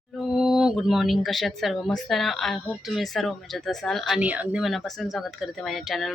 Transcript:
Hello, good morning. कशात सर्व? मस्त ना? I hope तुम्ही सर्व मजेत असाल आणि अगदी मनापासून स्वागत करते माझ्या चॅनल.